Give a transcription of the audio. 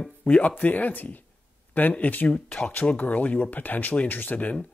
We up the ante. Then if you talk to a girl you are potentially interested in,